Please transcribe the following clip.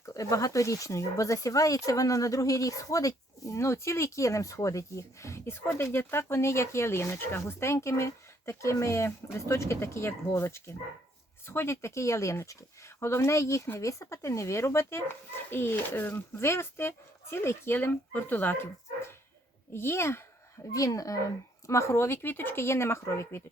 Багаторічною, бо засівається воно на другий рік сходить, ну, цілий килим сходить їх. І сходить так вони, як ялиночка, густенькими такими листочки, такі як голочки. Сходять такі ялиночки. Головне їх не висипати, не вирубати і вирости цілий килим портулаків. Є він махрові квіточки, є не махрові квіточки.